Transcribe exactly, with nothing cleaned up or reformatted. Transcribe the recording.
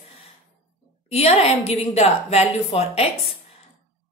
Here I am giving the value for x.